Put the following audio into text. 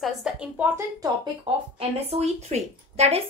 Discuss the important topic of MSOE 3, that is